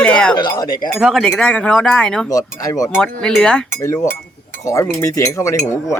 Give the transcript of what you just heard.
แล้ว ทะเลาะกับเด็กอะ ทะเลาะกับเด็กได้ก็ทะเลาะได้เนาะ หมดไอ้หมด หมดไม่เหลือ ไม่รู้อะขอให้มึงมีเสียงเข้ามาในหูกูอะ